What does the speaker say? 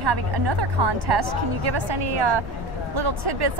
Having another contest. Can you give us any little tidbits?